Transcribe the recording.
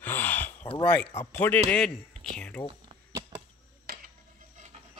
Alright, I'll put it in, candle.